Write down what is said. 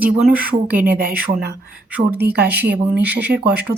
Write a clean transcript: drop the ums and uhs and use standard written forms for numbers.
জীবনও সুখ এনে দেয় সোনা। সর্দি, কাশি এবং নিঃশ্বাসের কষ্ট।